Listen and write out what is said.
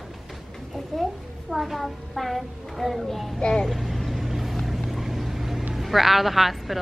Is it for the We're out of the hospital.